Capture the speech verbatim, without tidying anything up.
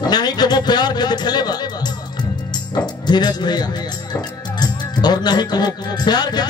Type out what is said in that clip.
नहीं कबो प्यार के देखले बा धीरज भैया, और नहीं कबो प्यार के।